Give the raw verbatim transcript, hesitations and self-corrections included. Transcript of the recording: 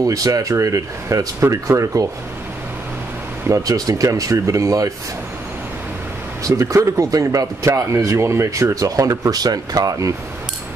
Fully saturated. That's pretty critical, not just in chemistry, but in life. So the critical thing about the cotton is you want to make sure it's a hundred percent cotton.